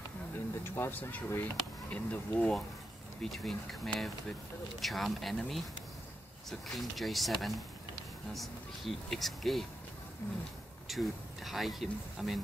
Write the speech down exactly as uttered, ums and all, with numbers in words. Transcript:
In the twelfth century, in the war between Khmer with Cham enemy, so King J seven, he escaped to hide him, I mean.